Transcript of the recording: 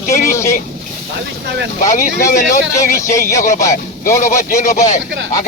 2300, 2299, 2301 रुपये, 2 रुपये, 3 रुपये.